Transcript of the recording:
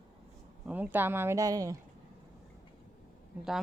มุกตามาไม่ได้เลยเนี่ย มุกตา